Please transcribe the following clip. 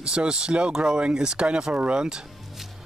So slow growing, it's kind of a runt.